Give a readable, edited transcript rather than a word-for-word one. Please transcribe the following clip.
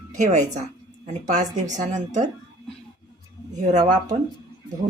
ठेवायचा आणि 5 दिवसानंतर हे रवा आपण धुवून.